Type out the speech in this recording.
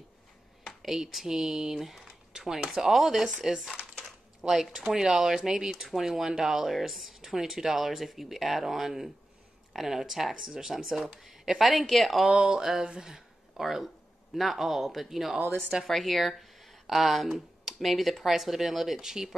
18, 20. So all of this is like $20, maybe $21, $22 if you add on, I don't know, taxes or something. So if I didn't get all of, or not all, but you know, all this stuff right here, maybe the price would have been a little bit cheaper.